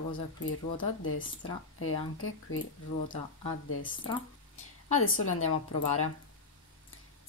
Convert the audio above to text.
Cosa qui, ruota a destra e anche qui ruota a destra. Adesso le andiamo a provare.